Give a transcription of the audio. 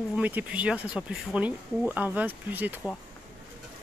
Vous mettez plusieurs, ça soit plus fourni, ou un vase plus étroit.